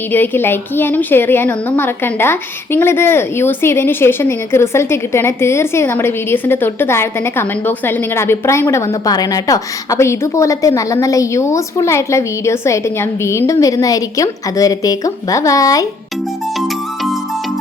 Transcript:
വീഡിയോയ്ക്ക് ലൈക്ക് ചെയ്യാനും ഷെയർ ചെയ്യാനും ഒന്നും മറക്കണ്ട. നിങ്ങളിത് യൂസ് ചെയ്തതിന് ശേഷം നിങ്ങൾക്ക് റിസൾട്ട് കിട്ടുകയാണെങ്കിൽ തീർച്ചയായും നമ്മുടെ വീഡിയോസിന്റെ തൊട്ട് താഴെ തന്നെ കമൻറ്റ് ബോക്സിൽ നിങ്ങളുടെ അഭിപ്രായം കൂടെ വന്ന് പറയണം കേട്ടോ. അപ്പോൾ ഇതുപോലത്തെ നല്ല നല്ല യൂസ്ഫുൾ ആയിട്ടുള്ള വീഡിയോസുമായിട്ട് ഞാൻ വീണ്ടും വരുന്നതായിരിക്കും. അതുവരത്തേക്കും ബൈ ബൈ.